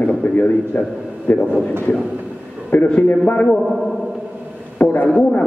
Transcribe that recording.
Los periodistas de la oposición. Pero sin embargo, por alguna